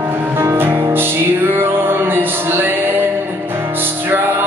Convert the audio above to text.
She roamed this land, strong.